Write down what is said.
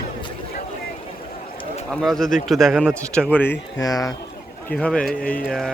আমরা যদি একটু দেখানোর চেষ্টা করি কিভাবে এই।